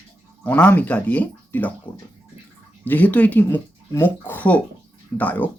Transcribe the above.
অনামিকা দিয়ে তিলক করব। যেহেতু এটি মোক্ষদায়ক।